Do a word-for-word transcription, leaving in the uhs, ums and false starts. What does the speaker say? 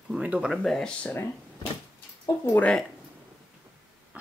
come dovrebbe essere, oppure.